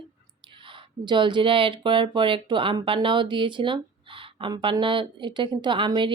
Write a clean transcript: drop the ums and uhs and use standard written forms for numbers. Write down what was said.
জলজিরা add করার পর একটু আমপান্নাও দিয়েছিলাম। আমপান্না এটা কিন্তু আমেরই।